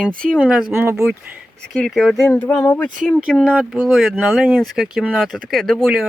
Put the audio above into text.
Кінці у нас, мабуть, скільки, один, два, мабуть, сім кімнат було, і одна ленінська кімната, таке доволі.